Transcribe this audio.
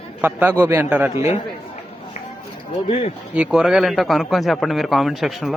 పత్తా గోబీ అంటారు అట్లీ. ఈ కూరగాయలు ఏంటో కనుక్కొని చెప్పండి మీరు కామెంట్ సెక్షన్లో.